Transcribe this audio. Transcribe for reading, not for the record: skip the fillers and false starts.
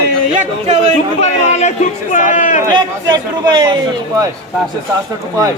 51 रुपये, सुपर 61 रुपये. 166 रुपये, 666 रुपये.